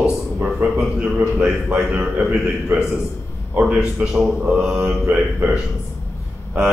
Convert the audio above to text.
Were frequently replaced by their everyday dresses or their special grave versions.